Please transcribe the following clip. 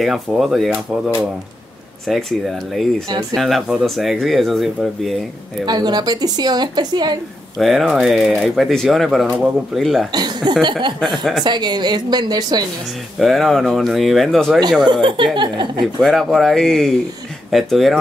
Llegan fotos sexy de las ladies, sexy. Las fotos sexy, eso siempre es bien. Seguro. ¿Alguna petición especial? Bueno, hay peticiones, pero no puedo cumplirlas. O sea, que es vender sueños. Bueno, no, ni vendo sueños, pero ¿entiendes? Si fuera por ahí, estuvieran.